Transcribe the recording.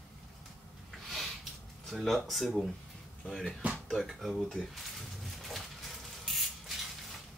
Celle-là, c'est bon. Allez, tac, à voter.